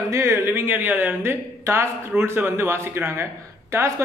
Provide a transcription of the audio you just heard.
வந்து living ஏரியாவிலேருந்து task ரூல்ஸை வந்து வாசிக்கிறாங்க. டாஸ்க்.